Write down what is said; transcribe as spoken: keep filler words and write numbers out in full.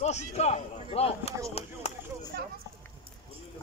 Точно така! Браво!